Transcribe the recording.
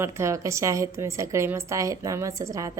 अर्थ कसे आहेत तुम्ही सगळे? मस्त आहेत ना? मस्तच राहत.